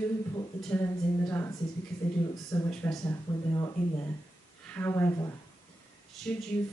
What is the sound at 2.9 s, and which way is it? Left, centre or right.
Speech, centre.